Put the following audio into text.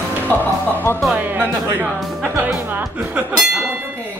哦，对耶，那可以吗？那可以吗？然后就可以。